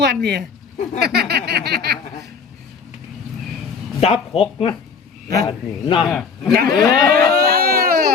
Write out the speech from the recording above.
วดเนี่ย ดับหกนะบาดนี้นั่น ดับ